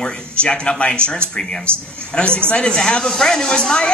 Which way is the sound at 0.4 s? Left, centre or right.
Left.